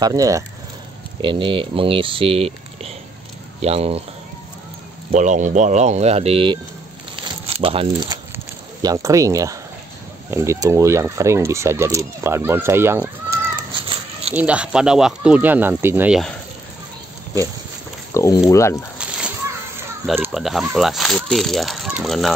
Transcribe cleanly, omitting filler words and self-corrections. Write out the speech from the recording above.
Akarnya ya, ini mengisi yang bolong-bolong ya di bahan yang kering ya. Yang ditunggu yang kering bisa jadi bahan bonsai yang indah pada waktunya nantinya ya. Oke, keunggulan daripada hampelas putih ya, mengenal.